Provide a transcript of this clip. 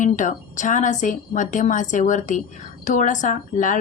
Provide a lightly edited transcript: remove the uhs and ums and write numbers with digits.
मिनटं छान असे मध्यम आचेवरती थोडासा लाल.